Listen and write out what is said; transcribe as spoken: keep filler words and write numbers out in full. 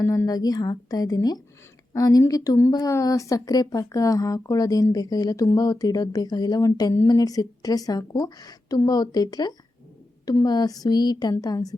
ಒಂದೊಂದಾಗಿ ಹಾಕ್ತಾಯಿದ್ದೀನಿ. ನಿಮಗೆ ತುಂಬ ಸಕ್ಕರೆ ಪಾಕ ಹಾಕ್ಕೊಳ್ಳೋದೇನು ಬೇಕಾಗಿಲ್ಲ, ತುಂಬ ಹೊತ್ತು ಇಡೋದು ಬೇಕಾಗಿಲ್ಲ. ಒಂದು ಟೆನ್ ಮಿನಿಟ್ಸ್ ಇಟ್ಟರೆ ಸಾಕು. ತುಂಬ ಹೊತ್ತಿಟ್ಟರೆ ತುಂಬ ಸ್ವೀಟ್ ಅಂತ ಅನಿಸುತ್ತೆ.